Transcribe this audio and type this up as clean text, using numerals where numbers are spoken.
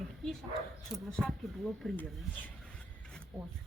М'якіша, щоб лошадки було приємно. Ось.